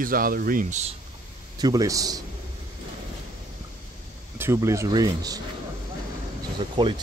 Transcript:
These are the rims, tubeless rims. This is the quality.